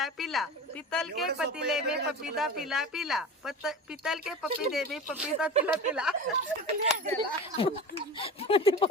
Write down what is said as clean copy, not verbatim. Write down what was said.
पीला, पीतल के पतीले में पपीता पीला पीला, पीतल के पपीते में पपीता पीला पीला.